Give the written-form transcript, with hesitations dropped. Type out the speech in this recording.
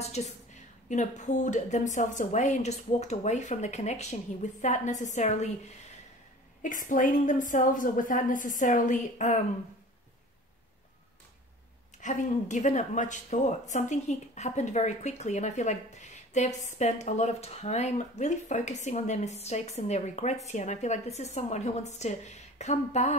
Just, you know, pulled themselves away and just walked away from the connection here without necessarily explaining themselves or without necessarily having given it much thought. Something here happened very quickly, and I feel like they've spent a lot of time really focusing on their mistakes and their regrets here. And I feel like this is someone who wants to come back.